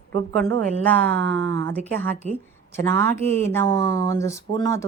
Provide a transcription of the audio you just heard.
ರುಬ್ಕೊಂಡು ಎಲ್ಲ ಅದಕ್ಕೆ ಹಾಕಿ ಚೆನ್ನಾಗಿ ನಾವು ಒಂದು ಸ್ಪೂನು ಅಥವಾ.